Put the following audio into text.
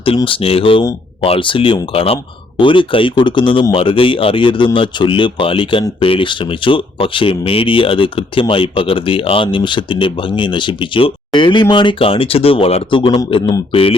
സ്നേഹവും വാത്സല്യവും കാണാം. ഒരു കൈ കൊടുക്കുന്നത് മറുകൈ അറിയരുതെന്ന ചൊല്ല് പാലിക്കാൻ പേളി ശ്രമിച്ചു. പക്ഷേ മീഡിയ അത് കൃത്യമായി പകർത്തി ആ നിമിഷത്തിന്റെ ഭംഗി നശിപ്പിച്ചു. പേളിമാണി കാണിച്ചത് വളർത്തുഗുണം എന്നും പേളി.